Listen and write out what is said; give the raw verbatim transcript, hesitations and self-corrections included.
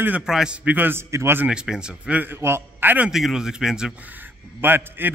You the price because it wasn't expensive. Uh, well, I don't think it was expensive, but it